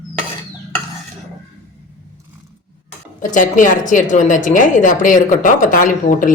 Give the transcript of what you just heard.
இப்போ சட்னி அரைச்சி எடுத்துகிட்டு வந்தாச்சுங்க. இது அப்படியே இருக்கட்டும். இப்போ தாளிப்பு போட்டுடலாம்.